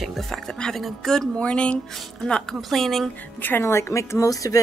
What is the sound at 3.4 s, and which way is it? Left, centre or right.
Speech, left.